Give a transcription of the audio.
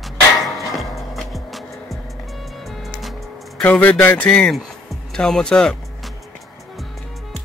COVID-19. Tell them what's up.